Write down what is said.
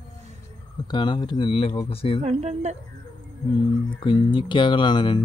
കാണാൻ പറ്റുന്നില്ലല്ലേ ഫോക്കസ് ചെയ്ത്? കുഞ്ഞിക്കാകളാണ്.